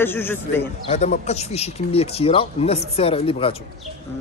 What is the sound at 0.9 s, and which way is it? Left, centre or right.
Speech, left.